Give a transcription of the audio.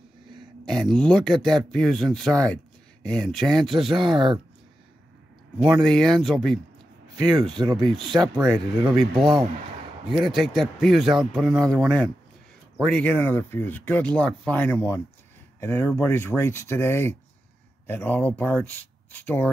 And look at that fuse inside. And chances are one of the ends will be fused. It'll be separated. It'll be blown. You got to take that fuse out and put another one in. Where do you get another fuse? Good luck finding one. And at everybody's rates today at auto parts store.